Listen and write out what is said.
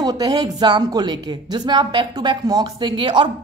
होते हैं एग्जाम को लेके, जिसमें आप back to back मॉक्स देंगे और।